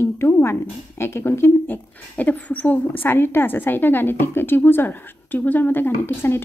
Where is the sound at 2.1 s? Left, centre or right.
Left.